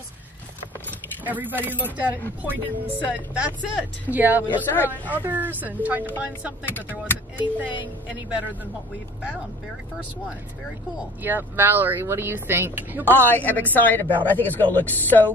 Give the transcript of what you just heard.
Everybody looked at it and pointed and said, that's it. Yeah. We looked around at others and tried to find something, but there wasn't anything any better than what we found. Very first one. It's very cool. Yep. Valerie, what do you think? I am excited about it. I think it's going to look so